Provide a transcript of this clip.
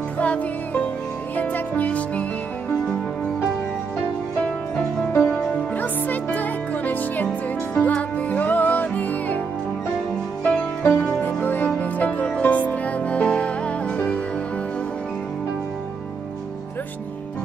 Klavír je tak něžný, rozsvěťte konečně ty lampiony, nebo jak by řekl Ostrava, Rožní.